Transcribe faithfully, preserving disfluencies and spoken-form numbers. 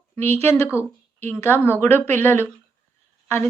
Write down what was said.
నీకెందుకు, ఇంకా మొగుడు పిల్లలు అని.